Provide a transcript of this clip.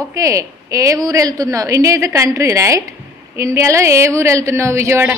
Okay, ఏ ఊరు వెళ్తున్నావు? India is a country, right? ఇండియాలో ఏ ఊరు వెళ్తున్నావు? విజయవాడ.